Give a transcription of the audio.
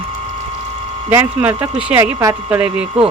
Dance ಮಾಡ್ತಾ ಖುಷಿಯಾಗಿ ಪಾತ್ರೆ ತೊಳೆಯಬೇಕು.